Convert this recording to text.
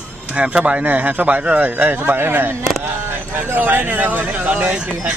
Hẻm 67 này, hẻm 67 rồi, đây 67 đây này. Đây này.